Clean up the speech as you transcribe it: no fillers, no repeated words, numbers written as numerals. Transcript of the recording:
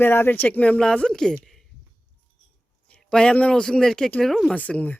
Beraber çekmem lazım ki. Bayanlar olsun da erkekler olmasın mı?